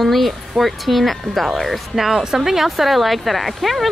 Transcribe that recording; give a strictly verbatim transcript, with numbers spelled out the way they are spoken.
Only fourteen dollars. Now, something else that I like that I can't really